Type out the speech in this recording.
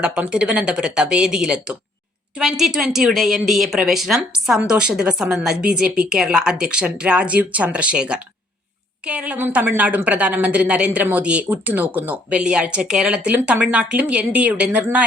ൊപ്പം തിരുവനന്തപുരത്ത് വേദിയിലെത്തും. 2020യുടെ NDA പ്രവേശനം സന്തോഷ ദിവസമെന്ന് BJP Kerala അധ്യക്ഷൻ രാജീവ് ചന്ദ്രശേഖർ. കേരളവും തമിഴ്നാടും പ്രധാനമന്ത്രി നരേന്ദ്രമോദിയെ ഉറ്റുനോക്കുന്നു. വെള്ളിയാഴ്ച കേരളത്തിലും തമിഴ്നാട്ടിലും NDAയുടെ നിർണായക.